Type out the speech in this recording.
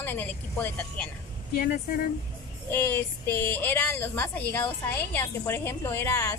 En el equipo de Tatiana. ¿Quiénes eran? Eran los más allegados a ella, que por ejemplo era